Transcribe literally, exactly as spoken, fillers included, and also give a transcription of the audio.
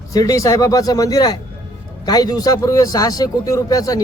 शिर्डी साईबाबाचं मंदिर आहे. काही दिवसापूर्वी सहाशे कोटी रुपयाचा.